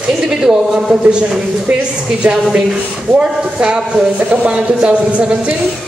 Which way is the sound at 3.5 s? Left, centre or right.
Centre.